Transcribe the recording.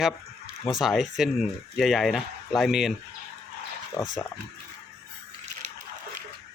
ครับหัวสายเส้นใหญ่ๆนะลายเมน ก็3